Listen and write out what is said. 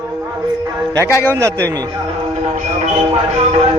ह्या काय घेऊन जातोय मी?